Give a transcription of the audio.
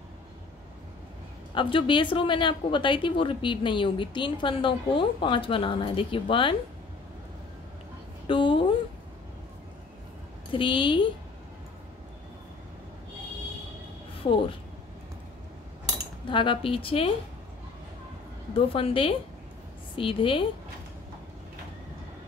अब जो बेस रो मैंने आपको बताई थी वो रिपीट नहीं होगी। 3 फंदों को 5 बनाना है। देखिए 1 2 3 4, धागा पीछे, 2 फंदे सीधे।